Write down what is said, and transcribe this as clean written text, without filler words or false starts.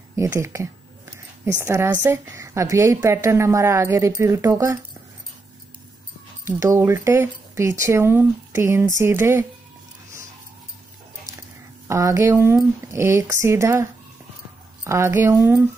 ये देखें इस तरह से। अब यही पैटर्न हमारा आगे रिपीट होगा। 2 उल्टे, पीछे ऊन, 3 सीधे, आगे ऊन, 1 सीधा, आगे ऊन।